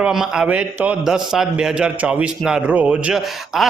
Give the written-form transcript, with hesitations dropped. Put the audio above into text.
કરવામાં આવે તો 10/7/2024ના રોજ આ.